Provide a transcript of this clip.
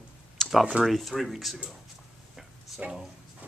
About 3. 3 weeks ago. So.